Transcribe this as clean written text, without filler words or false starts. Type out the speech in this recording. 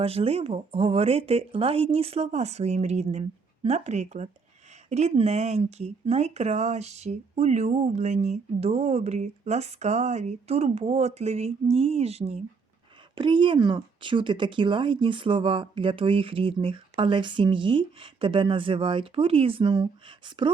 Важливо говорити лагідні слова своїм рідним. Наприклад, рідненькі, найкращі, улюблені, добрі, ласкаві, турботливі, ніжні. Приємно чути такі лагідні слова для твоїх рідних, але в сім'ї тебе називають по-різному.